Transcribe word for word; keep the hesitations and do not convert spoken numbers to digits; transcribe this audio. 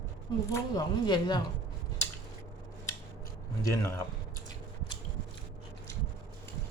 มันพวกหลองเย็นแล้ว มันเย็นหน่อยครับ